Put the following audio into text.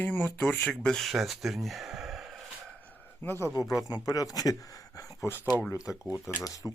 І моторчик без шестерні. Назад в обратному порядку поставлю такого-то заступ.